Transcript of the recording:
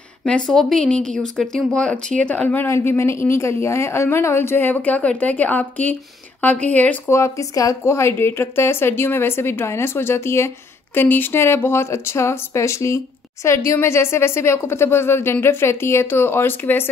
मैं सोप भी इन्हीं की यूज़ करती हूँ, बहुत अच्छी है। तो आलमंड ऑयल भी मैंने इन्हीं का लिया है। आलमंड ऑयल जो है वो क्या करता है कि आपकी हेयर्स को, आपकी स्कैल्प को हाइड्रेट रखता है। सर्दियों में वैसे भी ड्राइनेस हो जाती है। कंडीशनर है बहुत अच्छा, स्पेशली सर्दियों में जैसे वैसे भी आपको पता है बहुत ज़्यादा डैंड्रफ रहती है, तो और उसकी वजह से।